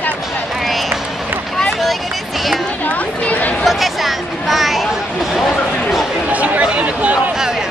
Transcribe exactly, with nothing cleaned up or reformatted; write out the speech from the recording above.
All right. It was really good to see you. We'll catch up. Bye. Is she worthy of the club? Oh, yeah.